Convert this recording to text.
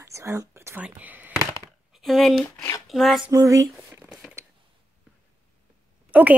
So I don't, it's fine. And then last movie. Okay.